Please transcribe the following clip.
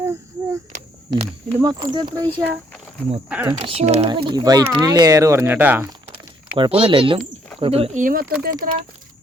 ഇത് മൊത്തത്തിൽ എത്ര പൈസ? ഇത് മൊത്തം ദാ ഈ വൈറ്റിന് ലെയർ കുറഞ്ഞു കേട്ടാ. കുഴപ്പമൊന്നുമില്ല, എല്ലാം കുഴപ്പമില്ല. ഇത് മൊത്തത്തിൽ എത്ര?